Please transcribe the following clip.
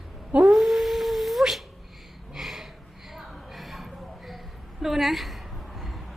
โอ้ย ดูนะ